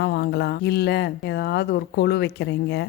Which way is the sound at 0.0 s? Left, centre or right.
Left.